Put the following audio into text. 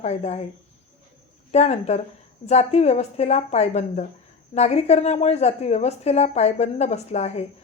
फायदा आहे. त्यानंतर जातीव्यवस्थेला पायबंद. नागरीकरणामुळे जातीव्यवस्थेला पायबंद बसला आहे.